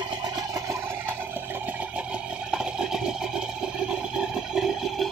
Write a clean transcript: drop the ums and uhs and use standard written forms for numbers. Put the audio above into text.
(no speech)